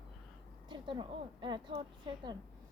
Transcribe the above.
13 år, 12, 13.